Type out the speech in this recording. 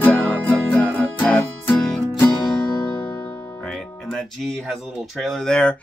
Down, up, down, up, F, C, G. Right? And that G has a little trailer there.